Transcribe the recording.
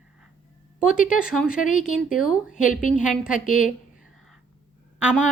প্রতিটা সংসারেই কিন্তু helping hand থাকে।